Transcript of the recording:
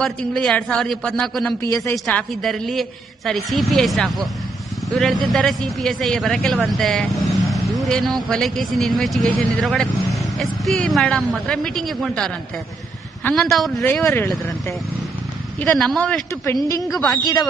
ತಿಂಗಳು 2024 ನಮ್ಮ PSI staff ಇದ್ದಾರಲ್ಲಿ, ಸಾರಿ, CPI staff. ಇವ್ರು ಹೇಳ್ತಿದ್ದಾರೆ CPSI ಬರಕ್ಕಿಲ್ವಂತೆ. ಇವರೇನೋ ಕೊಲೆ ಕೇಸಿನ ಇನ್ವೆಸ್ಟಿಗೇಷನ್ ಇದ್ರೊಳಗಡೆ SP madam ಹತ್ರ ಮೀಟಿಂಗಿಗೆ ಹೊಂಟಾರಂತೆ. ಹಂಗಂತ ಅವ್ರ ಡ್ರೈವರ್ ಹೇಳಿದ್ರಂತೆ. ಈಗ ನಮ್ಮವೆಷ್ಟು ಪೆಂಡಿಂಗ್ ಬಾಕಿ ಇದಾವೆ.